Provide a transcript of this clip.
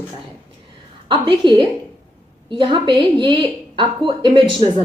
होता है। अब देखिए यहाँ पे ये आपको इमेज नजर